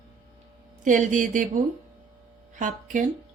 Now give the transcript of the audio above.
তেল দিয়ে দেব half can.